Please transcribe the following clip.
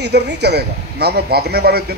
इधर नहीं चलेगा ना। मैं भागने वाले दिन।